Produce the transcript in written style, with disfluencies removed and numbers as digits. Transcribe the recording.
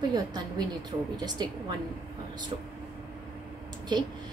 Your tanween, you throw away. Just take one stroke. Okay.